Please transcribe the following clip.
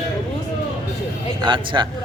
আচ্ছা।